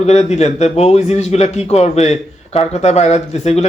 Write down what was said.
করে দিলেন, তাই বউ ওই জিনিসগুলো কি করবে, কার কথা বাইরে দিতেছে, এগুলো।